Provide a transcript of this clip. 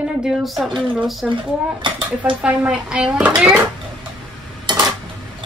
I'm gonna do something real simple. If I find my eyeliner.